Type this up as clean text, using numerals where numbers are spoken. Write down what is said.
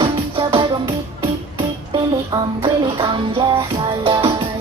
저 밝은 빛, 빛, 빛, billion, billion, yeah.